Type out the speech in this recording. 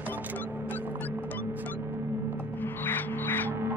(no speech)